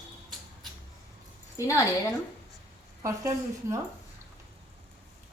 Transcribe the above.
తినవా నివేదను? First time చూసినా.